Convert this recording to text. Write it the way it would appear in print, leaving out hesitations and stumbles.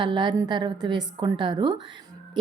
చల్లారిన తర్వాత వేసుకుంటారు.